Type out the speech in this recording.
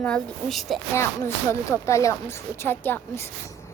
Gitmiş, tekne yapmış, helikopter yapmış, uçak yapmış.